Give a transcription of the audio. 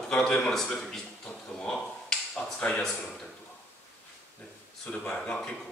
からテールまで全てビッと立ったまま扱いやすくなったりとか、ね、する場合が結構。